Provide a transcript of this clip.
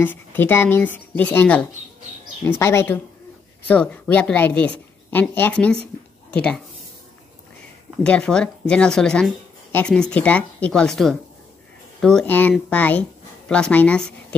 Theta means this angle, means pi by 2. So we have to write this, and x means theta. Therefore general solution x means theta equals to 2n pi plus minus.